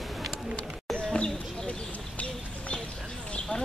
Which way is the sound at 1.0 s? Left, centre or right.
Left.